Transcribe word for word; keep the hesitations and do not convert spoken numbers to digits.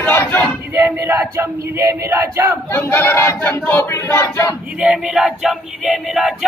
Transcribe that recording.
రాజ్యం. ఇదేమి రాజ్యం, ఇదేమి రాజ్యం, దొంగల రాజ్యం, దోపిడి రాజ్యం. ఇదేమి రాజ్యం, ఇదేమి రాజ్యం.